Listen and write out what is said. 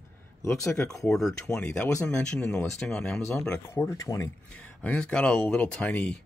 Looks like a quarter 20. That wasn't mentioned in the listing on Amazon, but a quarter 20. I just got a little tiny